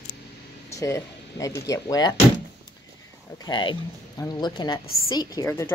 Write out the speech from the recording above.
to maybe get wet. Okay, I'm looking at the seat here. The